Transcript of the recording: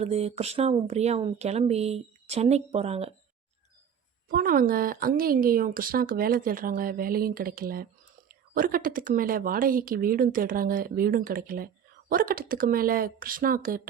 கிருஷ்ணாவும் பிரியாவும் கிளம்பி சென்னைக்கு போகிறாங்க. போனவங்க அங்கே இங்கேயும் கிருஷ்ணாவுக்கு வேலை தேடுறாங்க, வேலையும் கிடைக்கல. ஒரு கட்டத்துக்கு மேலே வாடகைக்கு வீடும் தேடுறாங்க, வீடும் கிடைக்கல. ஒரு கட்டத்துக்கு மேலே கிருஷ்ணாவுக்கு.